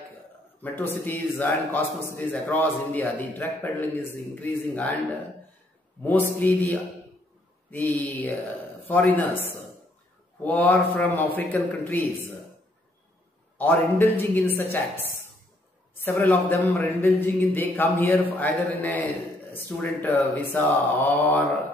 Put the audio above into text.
Metro cities and cosmo cities across India, the drug peddling is increasing, and mostly the foreigners who are from African countries are indulging in such acts. Several of them are indulging in, they come here either in a student visa or